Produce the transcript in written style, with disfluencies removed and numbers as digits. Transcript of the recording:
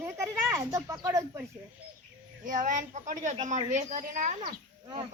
કરી રહ્યા તો પકડવો જ પડશે. એ હવે એને પકડજો, તમારે વે કરીને આવે ને.